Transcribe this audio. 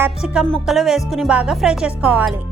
Capsicum ముక్కలు వేసుకుని బాగా ఫ్రై చేసుకోవాలి.